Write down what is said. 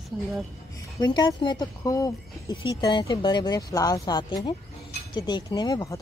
सुंदर। विंटर्स में तो खूब इसी तरह से बड़े बड़े फ्लावर्स आते हैं जो देखने में बहुत।